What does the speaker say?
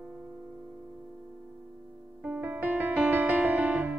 (no speech)